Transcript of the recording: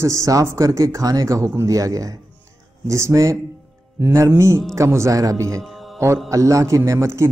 से साफ करके खाने का हुक्म दिया गया है, जिसमें नरमी का मुजाहरा भी है और अल्लाह की नेमत की।